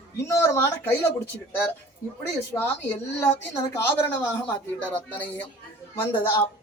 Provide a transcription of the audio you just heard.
இன்னொரு மானை கையில பிடிச்சுக்கிட்டார். இப்படி சுவாமி எல்லாத்தையும் தனக்கு ஆபரணமாக மாத்திக்கிட்டார். அத்தனையும் வந்தது.